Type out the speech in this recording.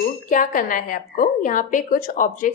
क्या करना है आपको, यहाँ पे कुछ ऑब्जेक्ट।